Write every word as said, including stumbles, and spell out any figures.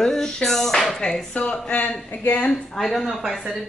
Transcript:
Show, okay, so, and again, I don't know if I said it.